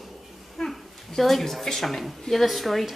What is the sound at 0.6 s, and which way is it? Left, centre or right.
A woman's voice, centre.